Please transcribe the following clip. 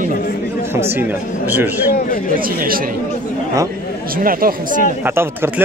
50,000 بجوج. 30 20. ها؟ جملة عطاو 50. عطاو ذكر.